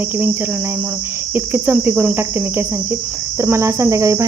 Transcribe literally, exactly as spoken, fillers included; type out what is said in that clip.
की विंचरलं नाही म्हणून. इतकी चंपी करून टाकते मी केसांची. तर मला संध्याकाळी बाहेर.